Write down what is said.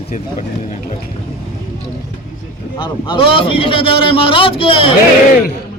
Srikrishnadevaraya Maharaj కి.